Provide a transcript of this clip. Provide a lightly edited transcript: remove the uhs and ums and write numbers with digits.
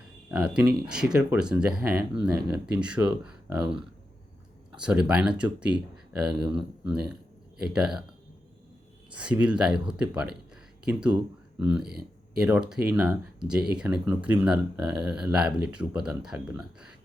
তিনি স্বীকার করেছেন যে হ্যাঁ, 300, সরি, বায়না চুক্তি এটা সিভিল দায় হতে পারে, কিন্তু এর অর্থ এই না যে এখানে কোনো ক্রিমিনাল লায়াবিলিটির উপাদান থাকবে না।